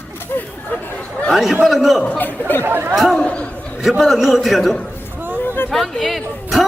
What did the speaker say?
아니, 혓바닥 넣어. Tongue, 혓바닥 넣어. 어떻게 하죠? Tongue in.